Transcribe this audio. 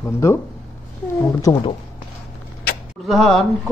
বন্ধু, আমাকে চুমু দাও। জাহান।